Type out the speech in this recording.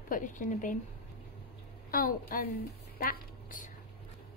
Put this in the bin. Oh, and that.